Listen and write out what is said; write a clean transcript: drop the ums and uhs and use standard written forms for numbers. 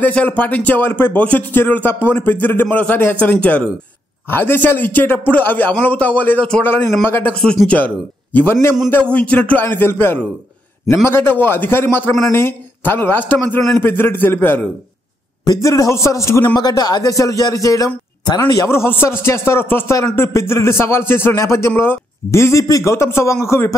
ఆదేశాలు పాటించే వారిపై భవిష్యత్తు చర్యలు తప్పవని పెద్దిరెడ్డి మరోసారి హెచ్చరించారు. ఆదేశాలు ఇచ్చేటప్పుడు అవి అమలవుతావో లేదో చూడాలని నిమ్మగడ్డకు సూచించారు. ఇవన్నీ ముందే ఊహించినట్లు ఆయన తెలిపారు. నిమ్మగడ్డ ఓ అధికారి మాత్రమేనని, తాను రాష్ట్ర మంత్రినని పెద్దిరెడ్డి తెలిపారు. పెద్దిరెడ్డి హౌస్ అరెస్టుకు నిమ్మగడ్డ ఆదేశాలు జారీ చేయడం, తనను ఎవరు హౌస్ అరెస్ట్ చేస్తారో చూస్తారంటూ పెద్దిరెడ్డి సవాల్ చేసిన నేపథ్యంలో డీజీపీ గౌతమ్ సవాంగ్కు.